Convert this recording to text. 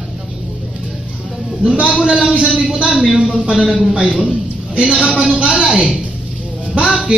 Nung bago na lang isang libutan, meron bang pananagumpay doon? Eh nakapanukala eh. Bakit?